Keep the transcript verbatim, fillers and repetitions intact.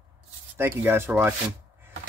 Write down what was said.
Thank you guys for watching.